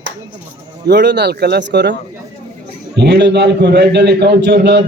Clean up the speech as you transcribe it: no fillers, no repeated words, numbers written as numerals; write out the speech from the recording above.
7-4 ಅಲ್ಲ score? 7-4 ride ನಲ್ಲಿ ಕೌಚೂರ್ನ.